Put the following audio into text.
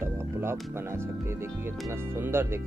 तवा पुलाव बना सकते हैं। देखिए कितना सुंदर दिख।